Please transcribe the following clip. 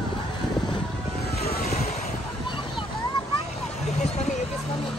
You kiss mommy, you kiss mommy.